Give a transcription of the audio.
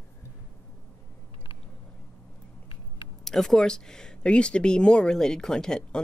Of course, there used to be more related content on